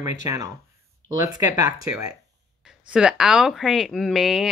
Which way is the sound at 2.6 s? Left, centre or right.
Centre.